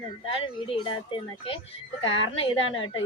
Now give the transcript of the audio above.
എന്താണ് വീഡിയോ ഇടാത്തതെന്നൊക്കെ. അപ്പോൾ കാരണം ഇതാണ് കേട്ടോ.